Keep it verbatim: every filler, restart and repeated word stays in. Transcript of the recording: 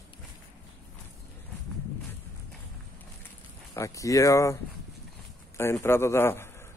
Aqui é a, a entrada da,